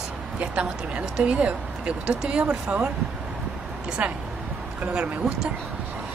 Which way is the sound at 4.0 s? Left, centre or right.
Centre.